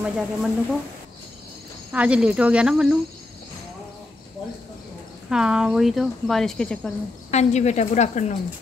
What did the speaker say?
मजा के मन्नू को आज लेट हो गया ना मन्नू। हाँ वही तो, बारिश के चक्कर में। हाँ जी बेटा, गुड आफ्टरनून।